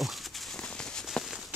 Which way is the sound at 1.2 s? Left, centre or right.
Centre.